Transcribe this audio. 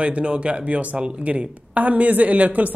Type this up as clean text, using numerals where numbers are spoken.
نوغا بيوصل قريب. اهم ميزة اللي الكل.